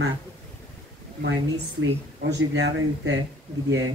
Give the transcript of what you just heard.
Moje misli oživljavaju te gdje.